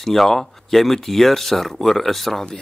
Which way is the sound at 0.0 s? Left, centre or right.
Centre.